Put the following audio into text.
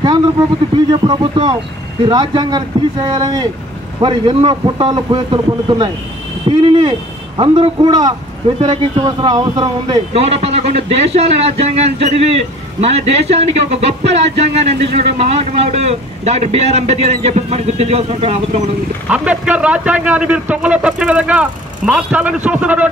కేంద్ర ప్రభుత్వం, బీజేపీ ప్రభుత్వం ఈ రాజ్యాంగాన్ని తీసేయాలని మరి ఎన్నో కుట్రాలు కుయత్తులు పొందుతున్నాయి. దీనిని అందరూ కూడా వ్యతిరేకించవలసిన అవసరం ఉంది. 111 దేశాల రాజ్యాంగాన్ని చదివి మన దేశానికి ఒక గొప్ప రాజ్యాంగాన్ని అందించినటువంటి మహానుభావుడు డాక్టర్ బిఆర్ అంబేద్కర్ అని చెప్పేసి మనం గుర్తించవలసిన అవసరం ఉంది. అంబేద్కర్ రాజ్యాంగాన్ని మీరు తొంగలో తొక్కే విధంగా మార్చాలని చూస్తున్నటువంటి.